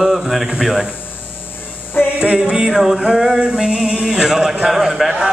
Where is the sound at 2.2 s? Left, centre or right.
Centre.